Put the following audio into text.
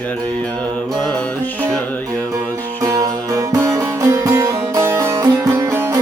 Yavaşça yavaşça.